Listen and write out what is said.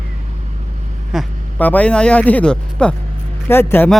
Heh, babayın ayağı değil o. Bak. Ya tamam.